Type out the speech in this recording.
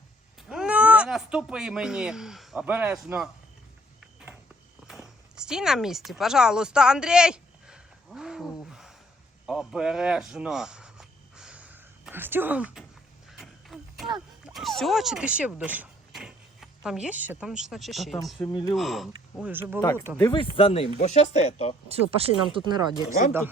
Ну. Не наступи мені. Обережно. Стій на місці, пожалуйста, Андрій. Фу. Обережно. Артем. Все, чи ти ще будеш? Там є ще? Там ж наче ще є. Там ще мільйон. Ой, вже болото. Так, дивись за ним, бо щас ето. Все, пошли, нам тут не раді, як завжди. Вам тут.